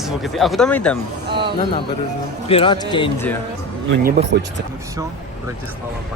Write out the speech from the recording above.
Звуки. А куди ми йдемо? На набережну. Пірат Кенді. Ну, ніби хочеться. Ну все, Братислава.